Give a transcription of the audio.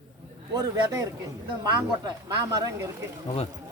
ஒரு விதை இருக்கு. இந்த மாங்கொட்டை மாமரம் இங்க இருக்கு.